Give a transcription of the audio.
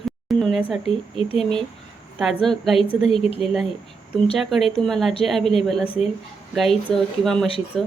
बनवण्यासाठी इथे मी ताजं गाईचं दही घेतलेलं आहे. तुमच्याकडे तुम्हाला जे अवेलेबल असेल, गाईचं किंवा म्हशीचं.